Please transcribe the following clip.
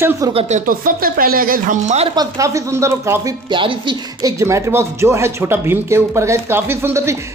शुरू करते हैं। तो सबसे पहले गाइस हमारे पास काफी सुंदर और काफी प्यारी सी एक ज्योमेट्री बॉक्स जो है छोटा भीम के ऊपर गाइस काफी सुंदर सी।